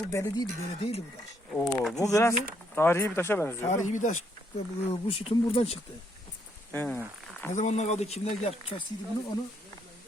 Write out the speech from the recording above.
Bu belli değildi, böyle değildi bu taş. Oo, bu biraz tarihi bir taşa benziyor. Tarihi bir taş. Bu sütun buradan çıktı. He. Ne zamanlar kaldı, kimler kestiydi bunu onu.